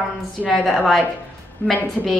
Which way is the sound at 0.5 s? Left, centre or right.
Centre.